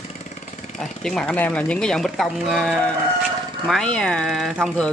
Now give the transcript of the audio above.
Đây, trước mặt anh em là những cái dòng bích tông máy thông thường.